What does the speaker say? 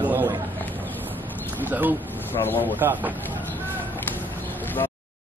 One way. You said who? It's not a one way. Cop.